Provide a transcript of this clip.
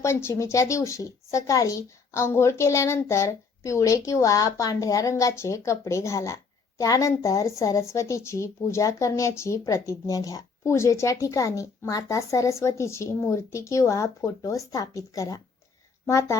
पंचमीच्या दिवशी सकाळी आंघोळ केल्यानंतर पिवळे किंवा पांढऱ्या रंगाचे कपडे घाला. त्यानंतर सरस्वतीची पूजा करण्याची प्रतिज्ञा घ्या. पूजेच्या ठिकाणी माता सरस्वतीची मूर्ती किंवा फोटो स्थापित करा. माता.